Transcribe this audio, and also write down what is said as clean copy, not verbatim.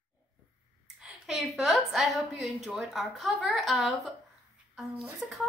Hey folks, I hope you enjoyed our cover of, what was it called?